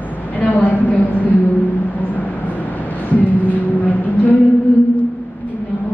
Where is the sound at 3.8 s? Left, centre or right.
Left.